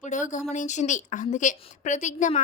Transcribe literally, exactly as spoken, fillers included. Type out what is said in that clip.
ఎప్పుడో గమనించింది. అందుకే ప్రతిజ్ఞ.